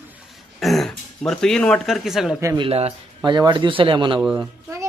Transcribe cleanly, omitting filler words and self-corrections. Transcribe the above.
बरं, तू इनवाट कर की सगळ्या फॅमिलीला, माझ्या वाढदिवसाला या म्हणावं. माझ्या.